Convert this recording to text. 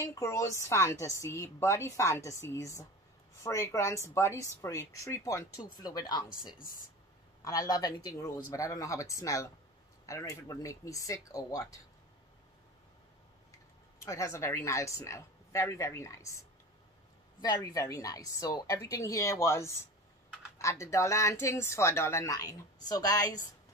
Pink Rose Fantasy Body Fantasies Fragrance Body Spray, 3.2 fluid ounces. And I love anything rose, but I don't know how it smells. I don't know if it would make me sick or what. Oh, it has a very mild smell. Very, very nice. Very, very nice. So everything here was at the dollar and things for $1.09. So guys,